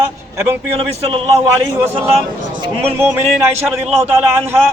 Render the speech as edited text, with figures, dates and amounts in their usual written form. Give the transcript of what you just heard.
এবং প্রিয় নবী সাল্লাল্লাহু আলাইহি ওয়াসাল্লাম, উম্মুল মুমিনিন আয়েশা রাদিয়াল্লাহু তাআলা আনহা।